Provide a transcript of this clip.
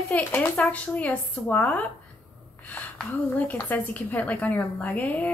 If it is actually a swap, oh look, it says you can put it like on your luggage.